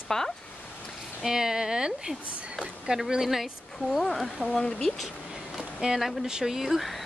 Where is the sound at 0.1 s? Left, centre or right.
Centre.